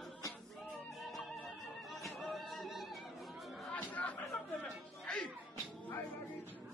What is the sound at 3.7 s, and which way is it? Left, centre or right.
Music, left.